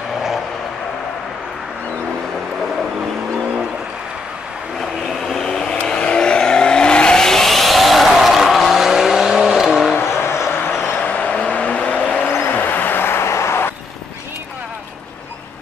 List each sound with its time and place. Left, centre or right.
5.2 s vehicle: centre
9.9 s a sound: left
11.0 s vehicle: left
12.2 s vehicle: left